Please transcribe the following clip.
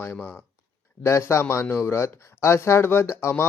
દશામાનું વ્રત અષાઢ વદ અમા.